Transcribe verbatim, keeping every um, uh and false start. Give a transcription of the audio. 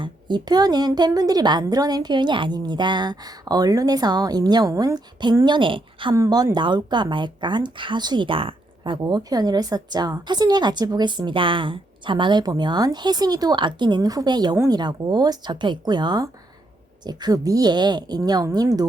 이 표현은 팬분들이 만들어낸 표현이 아닙니다. 언론에서 임영웅은 백 년에 한 번 나올까 말까 한 가수이다 라고 표현을 했었죠. 사진을 같이 보겠습니다. 자막을 보면 혜승이도 아끼는 후배 영웅이라고 적혀 있고요. 이제 그 위에 임영웅님.